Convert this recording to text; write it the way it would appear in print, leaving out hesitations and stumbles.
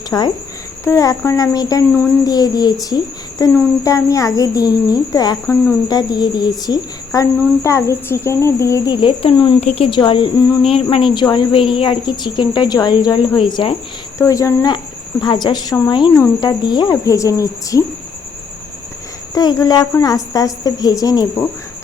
হয়। তো এখন আমি এটা নুন দিয়ে দিয়েছি। তো নুনটা আমি আগে দিইনি, তো এখন নুনটা দিয়ে দিয়েছি, কারণ নুনটা আগে চিকেনে দিয়ে দিলে তো নুন থেকে জল, নুনের মানে জল বেরিয়ে আর কি চিকেনটা জল জল হয়ে যায়। তো ওই জন্য ভাজার সময়ই নুনটা দিয়ে আর ভেজে নিচ্ছি। তো এগুলো এখন আস্তে আস্তে ভেজে নেব।